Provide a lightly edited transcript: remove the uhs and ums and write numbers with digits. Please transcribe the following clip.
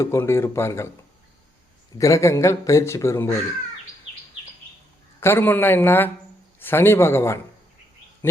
கொண்டு இருப்பார்கள். கிரகங்கள் பயிற்சி பெறும்போது. கர்மம்னா என்ன? சனி பகவான்.